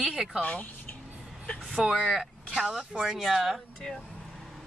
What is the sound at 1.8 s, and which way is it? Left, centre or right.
A woman's voice, centre.